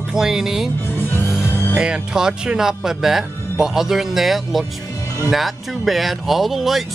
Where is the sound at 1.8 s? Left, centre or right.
Centre.